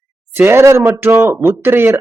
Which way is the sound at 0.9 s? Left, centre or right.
Right.